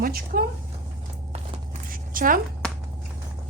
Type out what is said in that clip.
Ще.